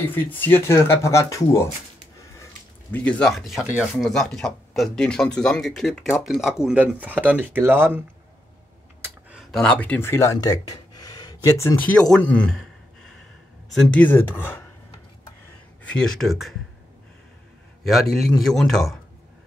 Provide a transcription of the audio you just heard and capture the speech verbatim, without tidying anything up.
Qualifizierte Reparatur. Wie gesagt, ich hatte ja schon gesagt, ich habe den schon zusammengeklebt gehabt, den Akku, und dann hat er nicht geladen. Dann habe ich den Fehler entdeckt. Jetzt sind hier unten sind diese vier Stück. Ja, die liegen hier unter.